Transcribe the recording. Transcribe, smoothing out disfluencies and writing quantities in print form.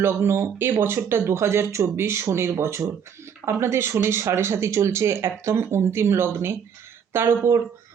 লগ্ন এ বছরটা 2024 শনির বছর। আপনাদের শনির সাড়ে সাতি চলছে একদম অন্তিম লগ্নে। তার উপর।